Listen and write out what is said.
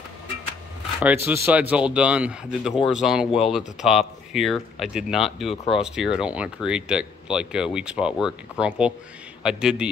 All right, so this side's all done. I did the horizontal weld at the top here. I did not do across here. I don't want to create that like weak spot where it could crumple. I did the